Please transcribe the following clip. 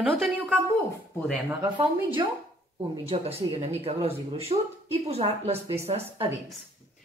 No teniu cap buf? Podem agafar un mitjó que sigui una mica gros i gruixut i posar les peces a dins.